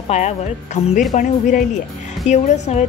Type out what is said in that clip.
पायावर खंबीरपणे उभी राहिली आहे. एवढंच नव्हे.